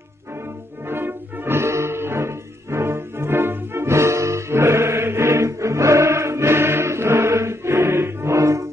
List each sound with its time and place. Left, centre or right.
0.8 s music: right